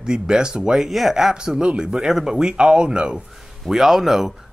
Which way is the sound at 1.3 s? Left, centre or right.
Centre.